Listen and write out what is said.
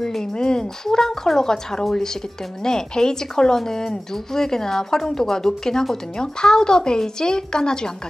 님은 쿨한 컬러가 잘 어울리시기 때문에 베이지 컬러는 누구에게나 활용도가 높긴 하거든요. 파우더 베이지, 까나주 양가죽.